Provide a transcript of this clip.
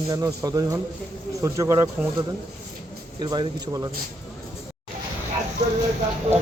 যেন সদয় হন, সহ্য করার ক্ষমতা দেন, এর বাইরে কিছু বলার নেই।